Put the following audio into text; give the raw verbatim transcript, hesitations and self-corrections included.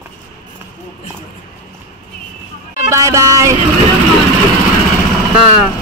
Bye bye. हाँ।